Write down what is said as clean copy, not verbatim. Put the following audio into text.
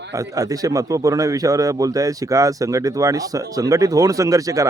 अतिशय महत्त्वपूर्ण विषयावर बोलताय. शिका, संघटित व्हा आणि संघटित होऊन संघर्ष करा.